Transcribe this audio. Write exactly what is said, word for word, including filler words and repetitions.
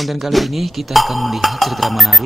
Konten kali ini kita akan melihat cerita menarik.